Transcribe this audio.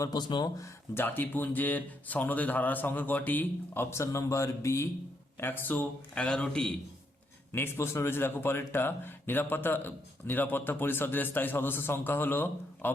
প্রশ্ন, জাতিপুঞ্জের সনদে ধারার সংখ্যা কটি? Option number B, 111টি। Next প্রশ্ন রয়েছে দেখো পরেরটা, নিরাপত্তা পরিষদের স্থায়ী সদস্য সংখ্যা হলো?